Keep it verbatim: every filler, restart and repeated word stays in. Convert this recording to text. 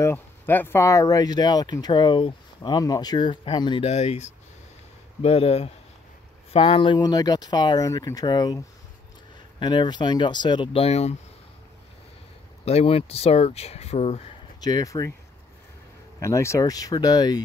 Well, that fire raged out of control. I'm not sure how many days. But uh, finally, when they got the fire under control and everything got settled down, they went to search for Jeffrey, and they searched for days.